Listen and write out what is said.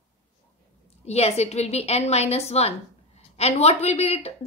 Yes, it will be n minus 1. And what will be